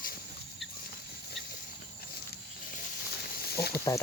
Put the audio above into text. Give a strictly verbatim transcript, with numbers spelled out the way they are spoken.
โอ้ตาย.